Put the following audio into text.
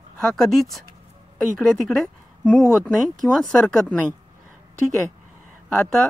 हा कधीच इकडे तिकडे मूव्ह होत नाही किंवा सरकत नाही. ठीक आहे. आता.